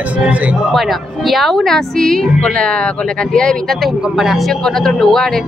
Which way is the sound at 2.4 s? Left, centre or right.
Left.